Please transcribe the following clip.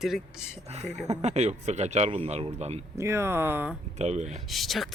Direkt deli. Yoksa kaçar bunlar buradan. Ya. Tabii. Şş, çaktı.